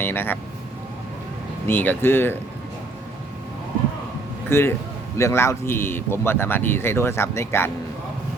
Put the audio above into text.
นะครับ นี่ก็คือ เรื่องเล่าวที่ผมบ่สามารถที่ใช้โทรศัพท์ในการ